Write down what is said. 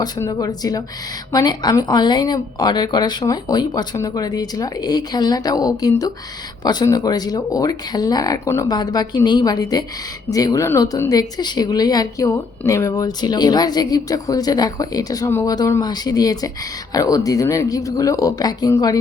পছন্দ করেছিল, মানে আমি অনলাইনে অর্ডার করার সময় ওই পছন্দ করে দিয়েছিল। আর এই খেলনাটাও ও কিন্তু পছন্দ করেছিল। ওর খেলনার আর কোনো বাদ বাকি নেই বাড়িতে, যেগুলো নতুন দেখছে সেগুলোই আর কি ও নেবে বলছিল। এবার যে গিফটটা খুলছে দেখো, এটা সম্ভবত ওর মাসি দিয়েছে। আর ও দিদুনের গিফটগুলো ও প্যাকিং করে।